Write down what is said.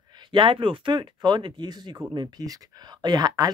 Jeg blev født foran et Jesus-ikon med en pisk, og jeg har aldrig.